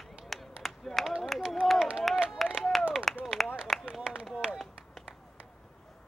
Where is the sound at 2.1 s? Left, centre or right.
Right.